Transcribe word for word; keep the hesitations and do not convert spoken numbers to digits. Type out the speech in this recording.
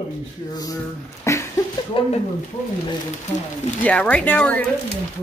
Here, they're going to improve over time. Yeah, right now we're gonna.